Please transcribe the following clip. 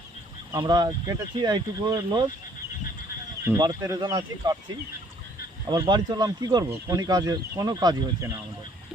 আমরা কেটেছি এইটুকু লোক, 12-13 জন আছি, কাটছি। আবার বাড়ি চললাম, কি করবো? কোনো কাজই হচ্ছে না আমাদের।